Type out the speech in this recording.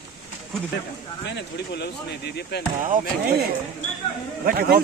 खुद मैंने थोड़ी बोला, उसने दे दिया पहले। हाँ, ऑप्शन रखे।